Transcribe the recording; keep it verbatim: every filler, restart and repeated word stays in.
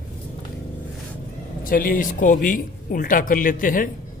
चलिए इसको अभी उल्टा कर लेते हैं।